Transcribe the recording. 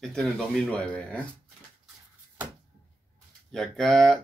Este en el 2009, ¿eh? Y acá